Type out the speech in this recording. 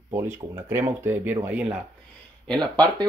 Polish con una crema. Ustedes vieron ahí en la parte.